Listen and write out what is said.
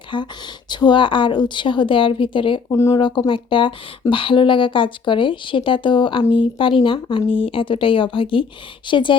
ছোঁয়া আর উৎসাহ দেওয়ার ভিতরে অন্যরকম একটা ভালো লাগা কাজ করে, সেটা তো আমি পারি না, আমি এতটাই অভাগী। সে যাই।